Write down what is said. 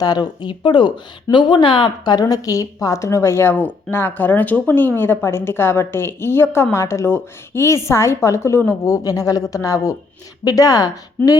ఇప్పుడు నువ్వు నా కరుణకి పాత్రునివయ్యావు. నా కరుణ చూపు నీ మీద పడింది కాబట్టి ఈ యొక్క మాటలు, ఈ సాయి పలుకులు నువ్వు వినగలుగుతున్నావు. బిడ్డ.